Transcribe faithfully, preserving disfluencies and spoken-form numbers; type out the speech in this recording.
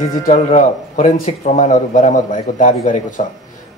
Digital र forensic प्रमाणहरू बरामद भएको दावी गरेको छ।